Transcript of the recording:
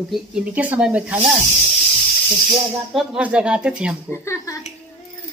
क्योंकि इनके समय में था ना तो पूरा रात रात भर जगाते थे हमको।